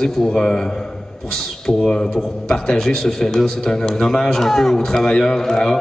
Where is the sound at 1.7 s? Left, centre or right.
Centre.